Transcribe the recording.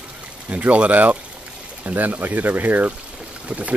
And drill that out. And then, like I did over here, put the three.